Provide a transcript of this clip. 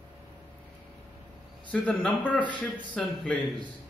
See, the number of ships and planes